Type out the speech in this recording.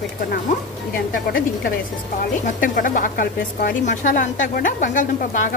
పెట్టుకున్నాము. ఇదంతా కూడా దీంట్లో వేసేసుకోవాలి. మొత్తం కూడా బాగా కలిపేసుకోవాలి. మసాలా అంతా కూడా బంగాళదుంప బాగా